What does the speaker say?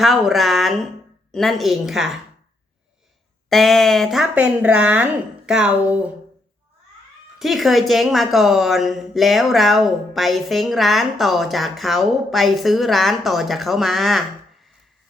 เข้าร้านนั่นเองค่ะ แต่ถ้าเป็นร้านเก่า ที่เคยเจ๊งมาก่อน แล้วเราไปเซ้งร้านต่อจากเขาไปซื้อร้านต่อจากเขามา